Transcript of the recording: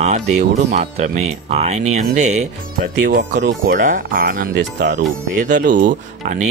ఆ దేవుడు మాత్రమే. ఆయన యందే ప్రతి ఒక్కరూ కూడా ఆనందిస్తారు. బీదలు అనేక.